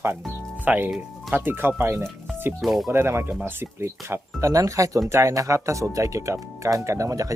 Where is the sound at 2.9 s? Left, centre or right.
Right.